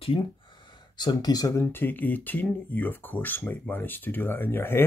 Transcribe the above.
18. 77 take 18. You, of course, might manage to do that in your head.